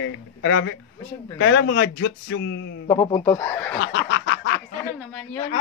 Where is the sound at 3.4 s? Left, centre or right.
Centre.